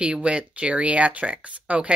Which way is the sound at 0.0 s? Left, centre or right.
Right.